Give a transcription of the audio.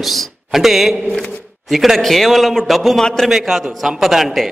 అంటే ఇక్కడ కేవలం డబ్బు మాత్రమే కాదు సంపద అంటే.